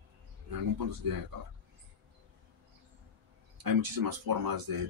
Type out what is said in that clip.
En algún punto se tiene que acabar. Hay muchísimas formas de